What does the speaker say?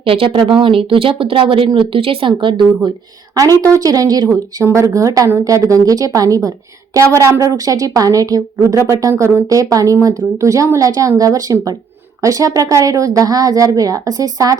याच्या प्रभावाने तुझ्या पुत्रावरील मृत्यूचे संकट दूर होईल आणि तो चिरंजीव होईल. 100 घट आणून त्यात गंगेचे पाणी भर, त्यावर आम्रवृक्षाची पाने ठेव. रुद्रपठण करून ते पाणी मंत्रून तुझ्या मुलाच्या अंगावर शिंपड. अशा प्रकारे रोज 10,000 वेळा असे 7.